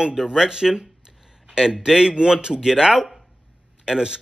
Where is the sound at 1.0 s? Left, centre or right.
Centre.